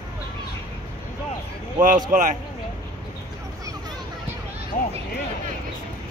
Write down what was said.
我过来。